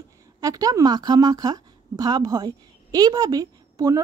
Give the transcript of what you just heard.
একটা মাখা মাখা ভাব হয়। এইভাবে 15।